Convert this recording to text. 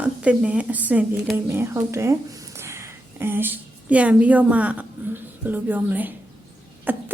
အစ်စ်နဲ့အဆင်ပြေလိမ့်မယ်ဟုတ်တယ်။အဲပြန်ပြီးတော့မှဘယ်လိုပြောမလဲ။